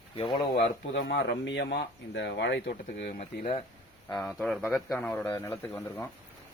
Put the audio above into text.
எவ்வளவு அற்புதமாக ரம்மியமாக இந்த வாழை தோட்டத்துக்கு மத்தியில் தோழர் பகத்கான் அவரோட நிலத்துக்கு வந்திருக்கோம்.